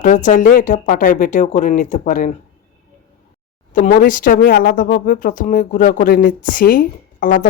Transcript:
আপনারা চাইলে এটা পাটায় বেটেও করে নিতে পারেন। তো মরিচটা আমি আলাদাভাবে প্রথমে গুঁড়া করে নিচ্ছি, আলাদা।